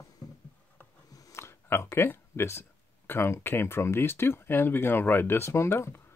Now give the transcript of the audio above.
Okay, this came from these two, and we're gonna write this one down.